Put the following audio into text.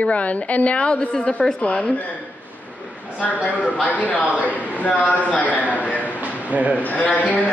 Run. And now this is the first one. I started playing with the piping and I was like, no, this is not gonna happen. And then I came in.